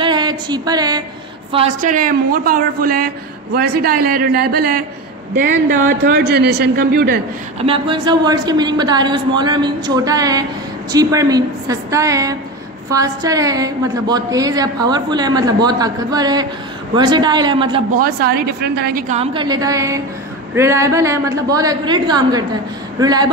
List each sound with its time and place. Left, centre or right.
0.0 s a sound: centre
1.5 s a man's voice: right
7.6 s a woman's voice: right
17.9 s a man's voice: right
19.1 s a woman's voice: centre